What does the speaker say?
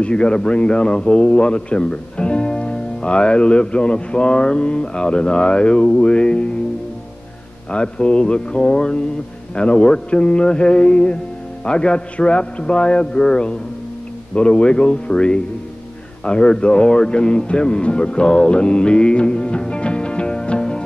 You got to bring down a whole lot of timber. I lived on a farm out in Iowa. I pulled the corn and I worked in the hay. I got trapped by a girl, but I wiggled free. I heard the organ timber calling me.